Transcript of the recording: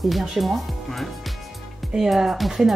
Il vient chez moi. Ouais. Et on fait